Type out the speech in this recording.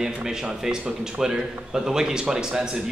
Information on Facebook and Twitter, but the wiki is quite expensive.